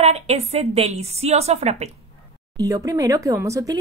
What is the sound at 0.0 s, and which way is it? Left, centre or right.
A woman's voice, right.